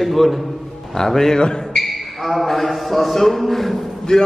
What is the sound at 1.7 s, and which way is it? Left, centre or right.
A man's voice, centre.